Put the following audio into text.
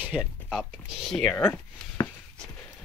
Get up here.